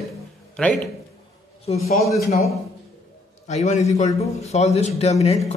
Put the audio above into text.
Right? So solve this now. I1 is equal to, solve this determinant.